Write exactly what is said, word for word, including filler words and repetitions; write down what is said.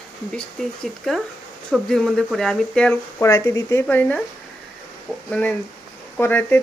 বৃষ্টির ছিটকা সবজির মধ্যে পড়ে। আমি তেল কড়াইতে দিতেই পারি না, মানে কড়াইতে।